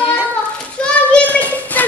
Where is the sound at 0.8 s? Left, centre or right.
Centre.